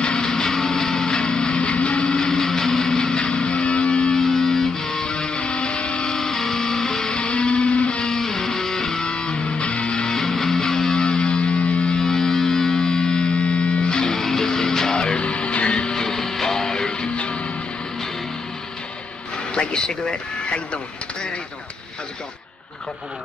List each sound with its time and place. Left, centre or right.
0.0 s music: left
2.1 s music: centre
4.2 s music: centre
5.1 s music: left
6.1 s music: centre
7.2 s music: left
8.0 s music: centre
10.1 s music: centre
11.0 s music: left
12.0 s music: centre
16.0 s music: centre; by 17.5 s left
19.5 s a sound: left